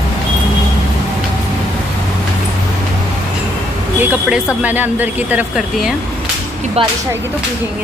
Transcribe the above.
ये कपड़े सब मैंने अंदर की तरफ कर दिए हैं कि बारिश आएगी तो भीगेंगे।